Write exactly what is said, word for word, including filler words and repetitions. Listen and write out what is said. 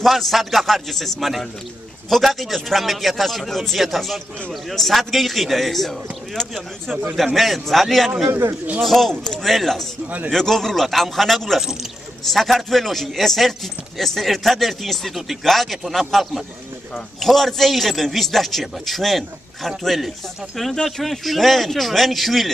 თქვან სად გახარჯეს ეს მანეთი? ხო გაყიდეს თვრამეტი ათასში თუ ოცი ათასში? სად გეიყიდა ეს? და მე ძალიან მინდა ვთხოვ ყველას მეგობრულად ამხანაგურად, რომ საქართველოში ეს ერთი ეს ერთადერთი ინსტიტუტი გააკეთონ ამ ხალხმა. ხო არ წეიღებენ ვის დასჭება ჩვენ ქართველებს. ჩვენ და ჩვენ შვილებს. ჩვენ ჩვენ შვილებს.